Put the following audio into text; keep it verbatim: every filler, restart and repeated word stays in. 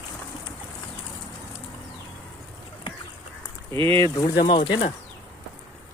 हे धूळ जमा होते ना.